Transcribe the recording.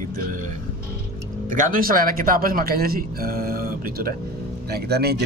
Gitu. Tergantung selera kita apa sih makanya sih fritura. Nah, kita nih.